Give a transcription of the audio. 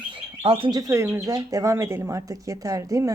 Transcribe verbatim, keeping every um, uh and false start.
Altıncı föyümüze devam edelim artık, yeter değil mi?